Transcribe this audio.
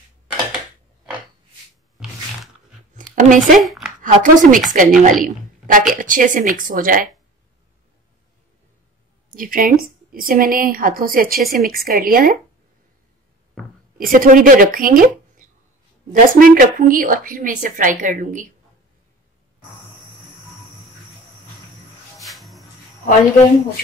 अब मैं इसे हाथों से मिक्स करने वाली हूँ ताकि अच्छे से मिक्स हो जाए। जी फ्रेंड्स, इसे मैंने हाथों से अच्छे से मिक्स कर लिया है। इसे थोड़ी देर रखेंगे, 10 मिनट रखूंगी और फिर मैं इसे फ्राई कर लूंगी। ऑयल गर्म हो।